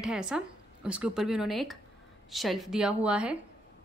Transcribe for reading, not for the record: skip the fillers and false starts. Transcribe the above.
है ऐसा, उसके ऊपर भी उन्होंने एक शेल्फ दिया हुआ है।